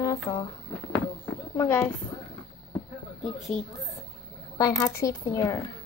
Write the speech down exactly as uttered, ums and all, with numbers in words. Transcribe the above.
That's all. Come on, guys. Get treats. Find hot treats in your.